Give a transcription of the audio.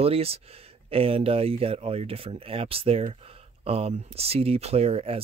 And you got all your different apps there. CD player as